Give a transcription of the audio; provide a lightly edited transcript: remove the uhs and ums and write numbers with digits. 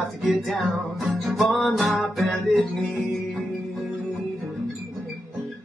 To get down upon my bended knee.